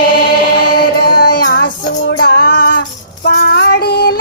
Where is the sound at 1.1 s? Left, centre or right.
Left.